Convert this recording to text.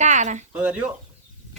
ກ້ານະ. เปิดอยู่.